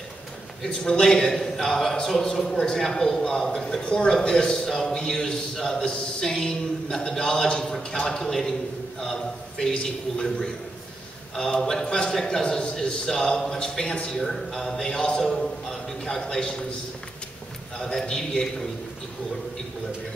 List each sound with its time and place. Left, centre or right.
0.7 s a man's voice: centre
2.8 s a man's voice: centre
11.8 s a woman's voice: centre
14.2 s a man's voice: centre
17.7 s a man's voice: centre